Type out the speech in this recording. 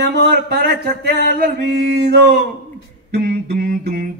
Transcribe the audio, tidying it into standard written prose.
Amor para echarte al olvido. Tum, tum, tum.